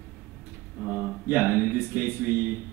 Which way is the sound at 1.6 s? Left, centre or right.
Right.